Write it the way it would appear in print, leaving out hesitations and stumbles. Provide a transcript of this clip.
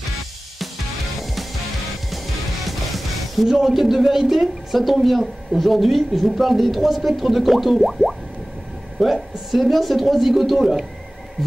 Toujours en quête de vérité? Ça tombe bien. Aujourd'hui, je vous parle des trois spectres de Kanto. Ouais, c'est bien ces trois zigotos là.